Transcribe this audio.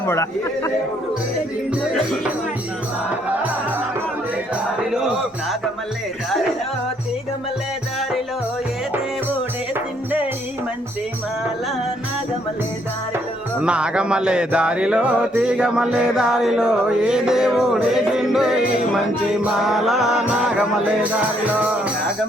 నాగమల్లే దారిలో తీగమల్లే దారిలో ఏ దేవుడేసిండే ఈ మంచి మాల నాగమల్లే దారిలో. నాగమల్లే దారిలో తీగ మల్లె దారిలో ఏ దేవుడేసిండు ఈ మంచి మాల నాగమల్లె దారిలో. నాగ.